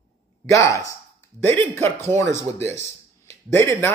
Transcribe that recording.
Guys, they didn't cut corners with this. They did not.